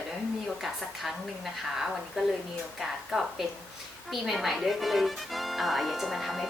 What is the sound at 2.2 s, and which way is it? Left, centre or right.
Speech, centre.